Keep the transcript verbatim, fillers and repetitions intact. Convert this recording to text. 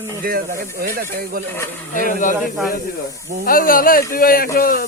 যে যাকে হয়ে যায় তাকে গোল। আরে তাহলে তুই ওই একশো।